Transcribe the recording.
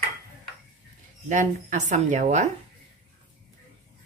Dan asam jawa.